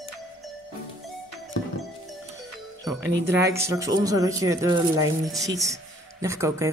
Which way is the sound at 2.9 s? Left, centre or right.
Right.